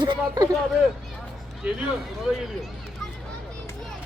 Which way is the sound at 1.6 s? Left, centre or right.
Centre.